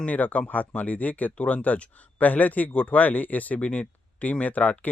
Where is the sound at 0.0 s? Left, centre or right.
Left.